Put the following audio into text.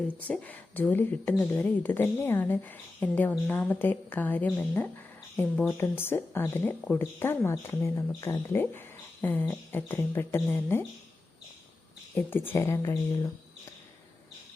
വെച്ച് ജോലി കിട്ടുന്നത് വരെ ഇത് തന്നെയാണ് എന്റെ ഒന്നാമത്തെ കാര്യമെന്ന് ഇമ്പോർട്ടൻസ് അതിന് കൊടുത്താൽ മാത്രമേ നമുക്കതിൽ എത്രയും പെട്ടെന്ന് തന്നെ എത്തിച്ചേരാൻ കഴിയുള്ളൂ.